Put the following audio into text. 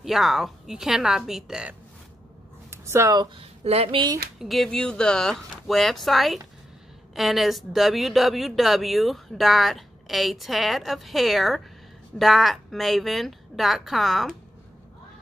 Y'all, you cannot beat that. So let me give you the website, and it's www.atadofhair.maven.com.